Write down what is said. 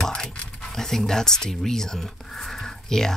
I think that's the reason. Yeah.